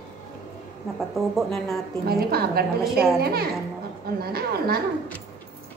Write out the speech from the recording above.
Napatubo na natin. May pa Na masyadong ano. Na.